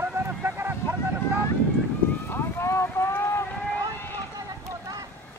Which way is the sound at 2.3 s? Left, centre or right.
Left.